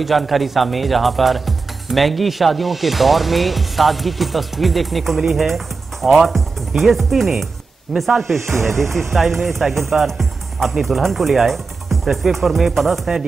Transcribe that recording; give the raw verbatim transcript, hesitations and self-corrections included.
जानकारी सामने, जहां पर महंगी शादियों के दौर में सादगी की तस्वीर देखने को मिली है और D S P ने मिसाल पेश की है। देसी स्टाइल में साइकिल पर अपनी दुल्हन को ले आए। पृथ्वीपुर में पदस्थ हैं।